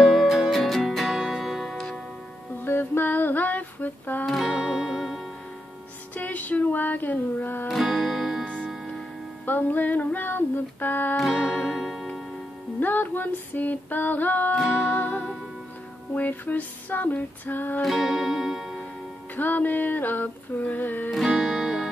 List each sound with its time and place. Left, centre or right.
0.0 s music: centre
2.6 s a sound: left
4.5 s music: centre
6.1 s female singing: left
7.6 s music: centre
9.5 s female singing: left
11.4 s music: left
11.7 s music: centre
12.8 s music: left
16.2 s music: left
17.8 s music: centre
19.3 s music: left
21.4 s music: centre